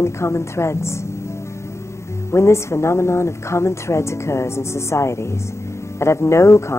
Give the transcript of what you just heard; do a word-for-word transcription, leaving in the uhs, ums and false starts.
Common threads. When this phenomenon of common threads occurs in societies that have no common